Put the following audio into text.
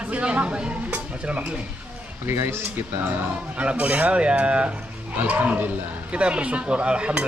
Nasi lemak. Oke guys, kita Ala kulli hal ya, alhamdulillah. Kita bersyukur alhamdulillah.